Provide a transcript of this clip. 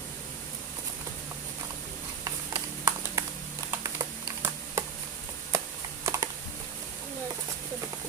Let's put